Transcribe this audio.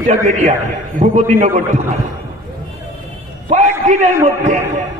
বেরিয়া ভূপতিনগর থানা কয়েকদিনের মধ্যে।